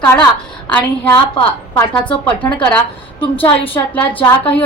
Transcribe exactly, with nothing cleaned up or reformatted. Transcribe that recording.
काढा आणि ह्या पा पाठाचं पठण करा. तुमच्या आयुष्यातल्या ज्या काही.